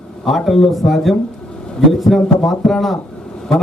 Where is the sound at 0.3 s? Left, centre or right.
Centre.